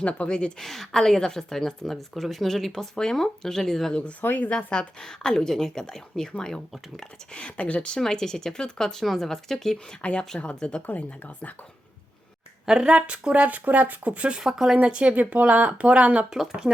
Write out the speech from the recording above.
Powiedzieć, ale ja zawsze stoję na stanowisku, żebyśmy żyli po swojemu, żyli według swoich zasad, a ludzie niech gadają, niech mają o czym gadać. Także trzymajcie się cieplutko, trzymam za Was kciuki, a ja przechodzę do kolejnego znaku. Raczku, raczku, raczku, przyszła kolej na Ciebie, pora na plotki.